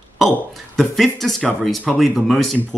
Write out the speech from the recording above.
Oh, the fifth discovery is probably the most important.